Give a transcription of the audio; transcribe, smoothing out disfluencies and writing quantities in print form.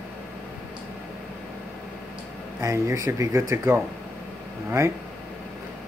And you should be good to go. Alright?